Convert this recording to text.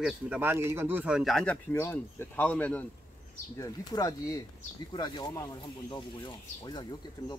보겠습니다. 만약에 이거 넣어서 이제 안 잡히면 이제 다음에는 이제 미꾸라지 어망을 한번 넣어보고요. 어디다 몇 개쯤 넣어.